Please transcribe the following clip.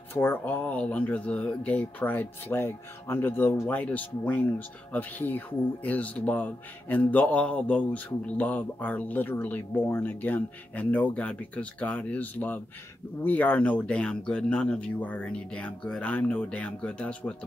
For all under the gay pride flag, under the widest wings of He who is love. And all those who love are literally born again and know God, because God is love. We are no damn good. None of you are any damn good. I'm no damn good. That's what the